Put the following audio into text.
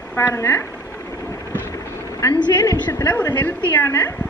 பாருங்க, 5 நிமிஷத்தில் ஒரு ஹெல்த்தியான